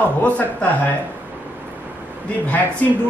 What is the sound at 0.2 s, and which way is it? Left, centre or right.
Speech, left.